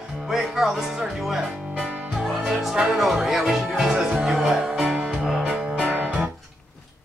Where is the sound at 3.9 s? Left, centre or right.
Centre.